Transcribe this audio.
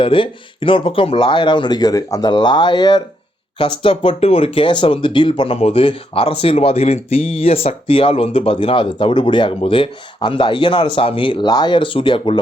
இன்னொரு பக்கம் லாயராகவும் நடிக்கிறார். அந்த லாயர் கஷ்டப்பட்டு ஒரு கேஸை வந்து டீல் பண்ணும்போது அரசியல்வாதிகளின் தீய சக்தியால் வந்து பார்த்திங்கன்னா அது தவிடுபடியாகும்போது அந்த ஐயனார் சாமி லாயர் சூர்யாக்குள்ளே.